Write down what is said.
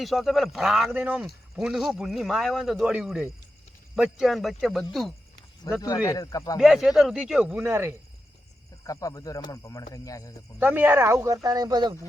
Shop તો પેલા ભડાક દઈને આમ ભૂંડ, હું ભૂંડની માં આવ્યો ને તો દોડી ઉડે, બચ્ચે ને બચ્ચે બધું જતું રે. બે ખેતર સુધી ચો ઊભું ના રે. કપા બધો રમણ ભમણ કરી નાખ્યો છે. તમે યાર આવું કરતા નહીં બધા.